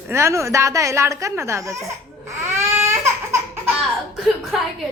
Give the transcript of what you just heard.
नानू, दादा आहे, लाड कर ना दादाचा. काय?